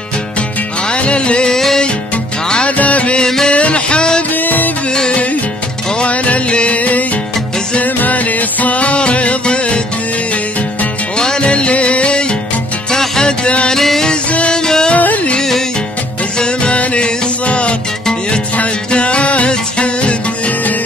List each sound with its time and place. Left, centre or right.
0.8 s music: left
1.5 s music: centre
2.8 s music: left
4.3 s music: left
5.9 s music: left
11.1 s music: left
12.9 s music: centre
13.7 s music: centre
15.0 s music: left
16.3 s music: left